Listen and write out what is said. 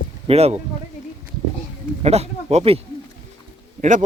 വീടാ പോ. എടാ പോപ്പി, എടാ.